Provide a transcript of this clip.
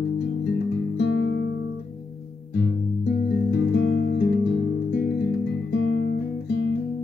(no speech)